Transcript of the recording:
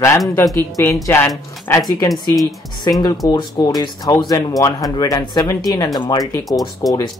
Ran the Geekbench, and as you can see, single core score is 1117 and the multi-core score is